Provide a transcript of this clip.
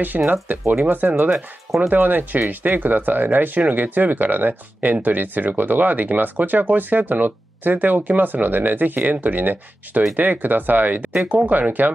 始になっておりませんので、この点はね、注意してください。来週の月曜日からね、エントリーすることができます。こちら公式サイト載せておきますのでね、ぜひエントリーね、しといてください。で、今回のキャン